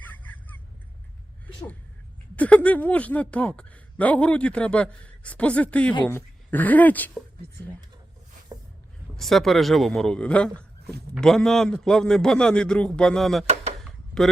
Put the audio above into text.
Пішов. Та не можна так. На огороді треба з позитивом. Геть. Від себе. Все пережило морози, да? Банан, головне банан і друг банана.